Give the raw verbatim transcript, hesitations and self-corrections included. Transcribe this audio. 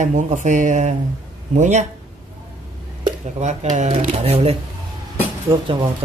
Muỗng cà phê muối nhé. Rồi các bác đảo đều lên, ướp trong vòng.